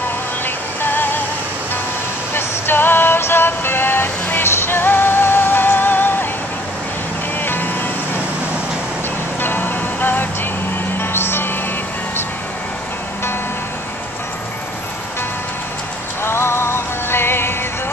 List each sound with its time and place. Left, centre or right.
2.3 s music: left
7.4 s music: left
9.4 s music: left
16.2 s music: left